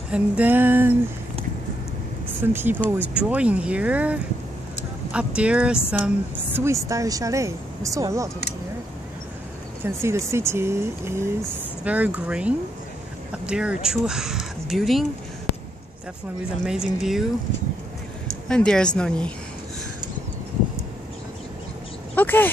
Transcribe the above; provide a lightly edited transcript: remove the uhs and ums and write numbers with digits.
And then some people was drawing here. Up there, some Swiss style chalet. We saw a lot of here. You can see the city is very green. Up there, two building, definitely with amazing view. And there's Noni. Okay.